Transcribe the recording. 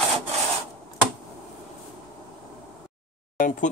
And put